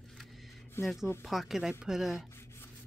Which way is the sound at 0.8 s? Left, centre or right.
Left.